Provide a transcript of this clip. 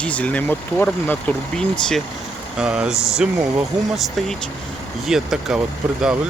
Дизельний мотор на турбінці, зимова гума стоїть, є така от придавлена.